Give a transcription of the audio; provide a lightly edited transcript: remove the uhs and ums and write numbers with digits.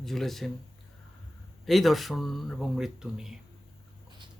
ঝুলেছেন এই ধর্ষণ এবং মৃত্যু নিয়ে।